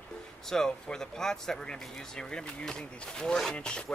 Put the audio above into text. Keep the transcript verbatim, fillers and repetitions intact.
So for the pots that we're gonna be using, we're gonna be using these four inch square.